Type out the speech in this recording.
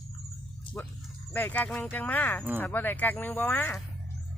ได้กักหนึ่งจังมาถ้าบ่ได้กักหนึ่งบ่มา